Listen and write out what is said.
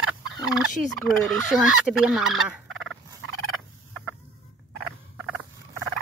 And she's broody. She wants to be a mama.